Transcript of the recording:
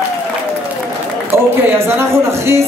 אוקיי, אז אנחנו נכריז.